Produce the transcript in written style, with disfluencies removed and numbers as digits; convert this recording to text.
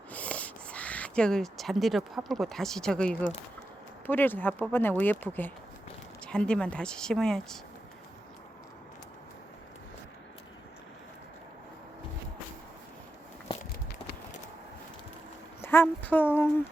싹 저기 잔디를 파불고 다시 저거 이거 뿌리를 다 뽑아내고 예쁘게 잔디만 다시 심어야지. 단풍.